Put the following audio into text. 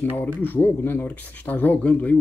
Na hora do jogo, né? Na hora que você está jogando aí.